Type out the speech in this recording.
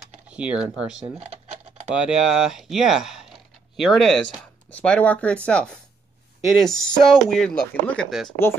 Here in person. But, yeah, here it is. Spiderwalker itself. It is so weird looking. Look at this. Wolfie.